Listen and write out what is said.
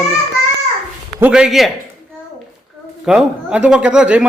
હું ગઈ ગયા કહું આ તો કોઈ કહેતો જય.